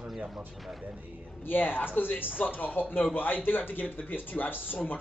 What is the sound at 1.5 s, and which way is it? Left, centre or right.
Speech, left.